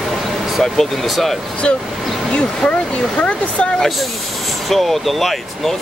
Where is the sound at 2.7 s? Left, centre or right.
Left.